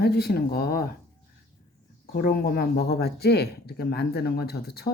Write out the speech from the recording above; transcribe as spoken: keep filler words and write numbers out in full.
해주시는 거 그런 것만 먹어봤지 이렇게 만드는 건 저도 처음.